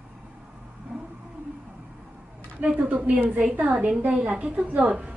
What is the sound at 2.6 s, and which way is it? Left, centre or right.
A woman's voice, centre.